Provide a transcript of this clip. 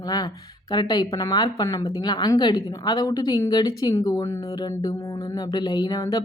கரெக்டாக இப்போ நான் மார்க் பண்ணேன் பார்த்தீங்களா, அங்கே அடிக்கணும். அதை விட்டுட்டு இங்கே அடித்து இங்கே 1 2 3ன்னு அப்படியே லைனாக வந்து.